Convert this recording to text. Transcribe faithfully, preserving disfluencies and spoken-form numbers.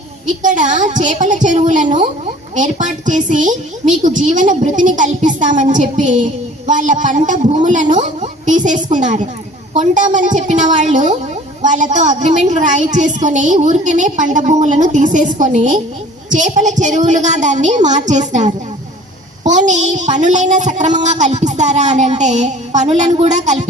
ఇక్కడ చేపల చెరువులను ఏర్పాటు చేసి మీకు జీవన భృతిని కల్పిస్తామని చెప్పి వాళ్ళ పంట భూములను తీసేసుకున్నారు. కొంటామని చెప్పిన వాళ్ళు వాళ్ళతో అగ్రిమెంట్లు రాయి చేసుకొని ఊరికనే పంట భూములను తీసేసుకొని చేపల చెరువులుగా దాన్ని మార్చేసినారు. పోనీ పనులైనా సక్రమంగా కల్పిస్తారా అని అంటే పనులను కూడా కల్పి.